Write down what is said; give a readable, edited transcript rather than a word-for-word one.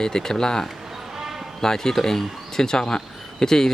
ติด Kevlar ลายที่ตัวเองชื่นชอบฮะวิธี